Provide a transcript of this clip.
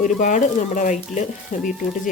ഒരുപാട് നമ്മുടെ വയറ്റിൽ ബീട്രൂട്ട്.